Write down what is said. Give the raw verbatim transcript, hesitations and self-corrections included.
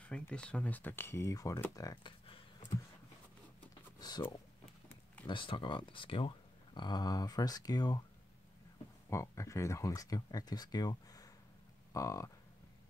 I think this one is the key for the deck. So let's talk about the skill. Uh, first skill, well, actually the only skill, active skill. Uh,